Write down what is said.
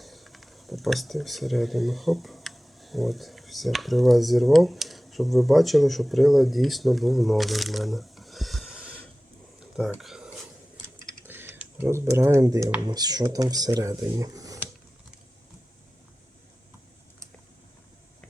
Попасти всередину. Хоп. От, все, прилад зірвав, щоб ви бачили, що прилад дійсно був новий в мене. Так. Розбираємо, дивимось, що там всередині.